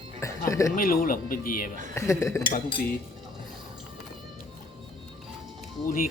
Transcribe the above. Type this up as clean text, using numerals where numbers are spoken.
อ้าวมึงไม่รู้เหรอกูเป็น GM อะ มันไปทุกปี กูนี่